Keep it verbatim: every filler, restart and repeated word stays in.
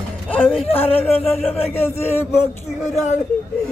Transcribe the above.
আমি সাড়ে নটার সময় গেছি ভক্তি করে আমি।